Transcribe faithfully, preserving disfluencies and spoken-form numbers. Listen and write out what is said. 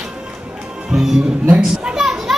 Thank you. Next.